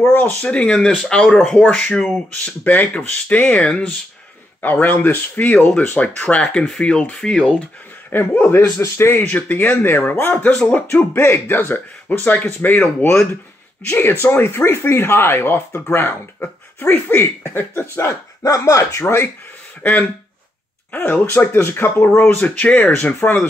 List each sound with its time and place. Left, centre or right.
0.4 s speech: centre
1.6 s speech: left
1.9 s speech: centre
2.4 s speech: left
4.6 s speech: left; by 7.6 s centre
8.1 s speech: left
9.3 s speech: left
11.1 s speech: left
13.1 s speech: left
18.0 s speech: left
18.6 s speech: left
19.8 s speech: left
22.4 s speech: left